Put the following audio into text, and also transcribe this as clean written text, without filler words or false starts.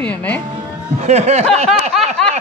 Ne?